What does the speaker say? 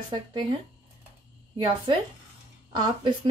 सकते हैं, या फिर आप इसमें।